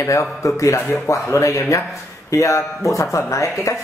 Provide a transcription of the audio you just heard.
Em thấy không? Cực kỳ là hiệu quả luôn anh em nhé. Thì bộ sản phẩm này, cái cách.